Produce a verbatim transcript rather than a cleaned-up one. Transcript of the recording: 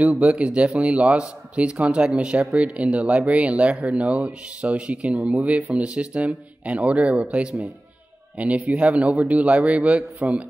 Book is definitely lost, please contact Miz Shepherd in the library and let her know so she can remove it from the system and order a replacement. And if you have an overdue library book from